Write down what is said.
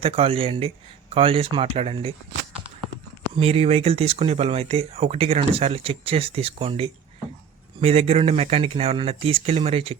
Call చేయండి, call చేసి మాట్లాడండి. మీరు ఈ వెహికల్ తీసుకునే బలం అయితే ఒకటికి రెండు సార్లు చెక్ చేసి తీసుకోండి. మీ దగ్గర ఉండే మెకానిక్ని ఎవరైనా తీసుకెళ్ళి మరీ చెక్.